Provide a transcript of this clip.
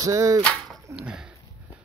So.